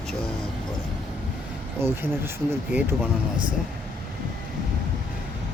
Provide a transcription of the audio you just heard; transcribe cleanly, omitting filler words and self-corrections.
চক করে। ওইখানে একটা সুন্দর গেটও বানানো আছে।